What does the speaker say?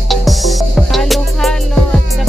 Halo-halo at the